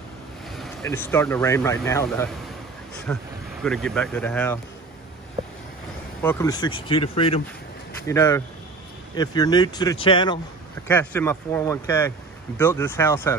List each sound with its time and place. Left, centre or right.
0.5 s speech: centre
6.2 s speech: centre